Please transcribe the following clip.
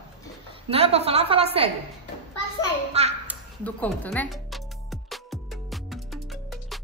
Não é pra falar ou falar sério? Fala sério. Ah, do conta, né?